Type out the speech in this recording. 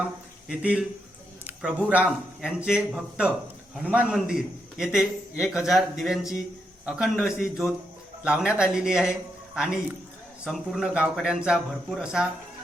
येथील प्रभू राम यांचे भक्त हनुमान मंदिर येथे 1000 दिव्यांची अखंड अशी ज्योत लावण्यात आलेली आहे आणि संपूर्ण गावकऱ्यांचा भरपूर असा.